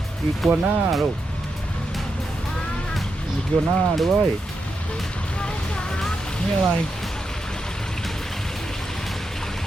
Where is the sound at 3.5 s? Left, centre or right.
Left.